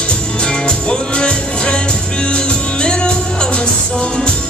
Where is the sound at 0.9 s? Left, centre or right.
Left.